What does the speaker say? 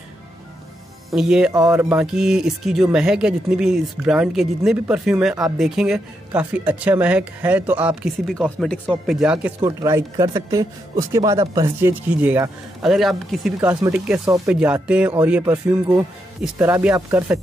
ये। और बाकी इसकी जो महक है, जितनी भी इस ब्रांड के जितने भी परफ्यूम है आप देखेंगे काफ़ी अच्छा महक है। तो आप किसी भी कॉस्मेटिक शॉप पे जाके इसको ट्राई कर सकते हैं, उसके बाद आप परचेज कीजिएगा। अगर आप किसी भी कॉस्मेटिक के शॉप पे जाते हैं और ये परफ्यूम को इस तरह भी आप कर सकते।